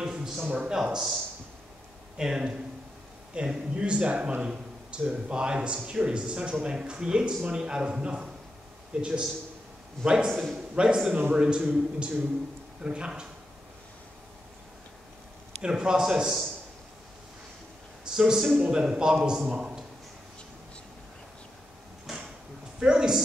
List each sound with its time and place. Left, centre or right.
0.0 s a sound: centre
0.5 s speech: right
0.8 s speech: centre
2.1 s speech: centre
3.7 s speech: right
10.7 s a man's voice: right
15.6 s speech: centre
18.0 s a man's voice: centre
19.5 s a sound: centre
22.1 s drawer open or close: centre
22.8 s speech: centre